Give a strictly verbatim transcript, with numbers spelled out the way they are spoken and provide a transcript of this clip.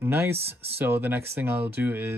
Nice. So the next thing I'll do is